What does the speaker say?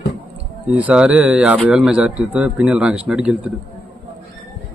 ఈసారి 50,000 మెజార్టీతో పిన్నెల్లి రామకృష్ణారెడ్డి గెలుతుడు.